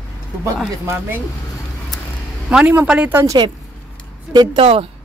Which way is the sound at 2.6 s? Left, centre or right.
Right.